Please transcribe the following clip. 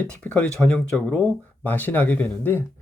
Typically 전형적으로 맛이 나게 되는데.